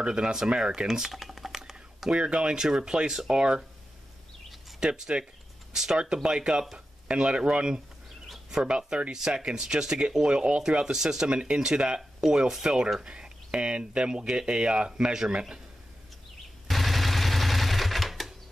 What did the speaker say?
Than us Americans. We are going to replace our dipstick, start the bike up, and let it run for about 30 seconds just to get oil all throughout the system and into that oil filter, and then we'll get a measurement.